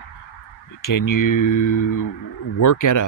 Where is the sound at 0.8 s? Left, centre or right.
Left.